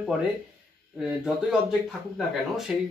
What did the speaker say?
পরে যতই অবজেক্ট থাকুক না কেন, সেই